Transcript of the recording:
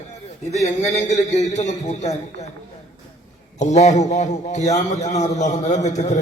ഇത് എങ്ങനെയെങ്കിലും ഗേറ്റ് ഒന്ന് പൂട്ടാൻ. അള്ളാഹു ഖിയാമത്ത് നാൾ അള്ളാഹു നിലനിർത്തി.